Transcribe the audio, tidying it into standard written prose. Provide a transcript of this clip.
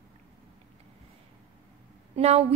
Now